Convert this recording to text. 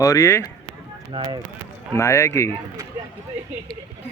और ये? नायक. नायक ही.